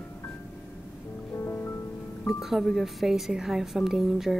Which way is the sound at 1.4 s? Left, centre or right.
Left.